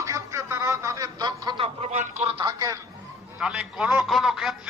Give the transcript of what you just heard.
ক্ষেত্রে তারা তাদের দক্ষতা প্রমাণ করে থাকেন, তাহলে কোন কোন ক্ষেত্রে।